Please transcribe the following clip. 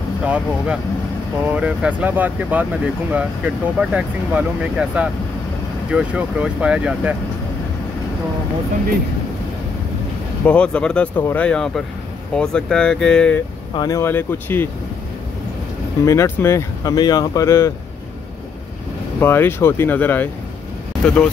Stop होगा और फैसलाबाद के बाद मैं देखूंगा कि टोबा टेक सिंह वालों में कैसा जोश व खरोश पाया जाता है। तो मौसम भी बहुत ज़बरदस्त हो रहा है यहाँ पर। हो सकता है कि आने वाले कुछ ही मिनट्स में हमें यहाँ पर बारिश होती नज़र आए। तो दोस्तों।